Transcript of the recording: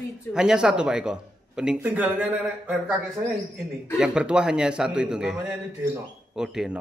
Hanya satu, Pak Eko. Tinggalnya nenek dan kakek saya ini. Yang bertuah hanya satu itu nggih. Namanya ini Deno. Oh, Deno.